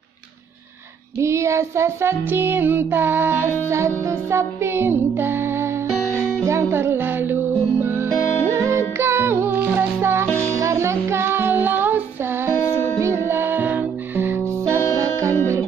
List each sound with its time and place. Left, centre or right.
1.2 s music: right
8.5 s music: right
13.0 s music: right